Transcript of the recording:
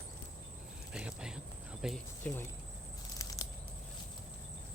ไปครับไปครับเอาไปจังหน่อย